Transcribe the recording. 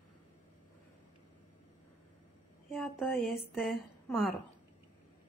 Iată, este maro.